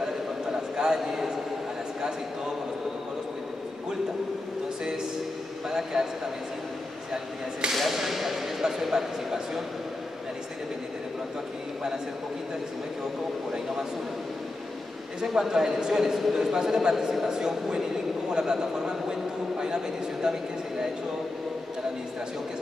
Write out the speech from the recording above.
De pronto a las calles, a las casas y todo con los protocolos pues dificulta. Entonces van a quedarse también sin quedarse sin espacio de participación. La lista independiente de pronto aquí van a ser poquitas y si no me equivoco, por ahí nomás una. Eso en cuanto a elecciones. Los espacios de participación juvenil como la plataforma Juventud, hay una petición también que se le ha hecho a la administración que se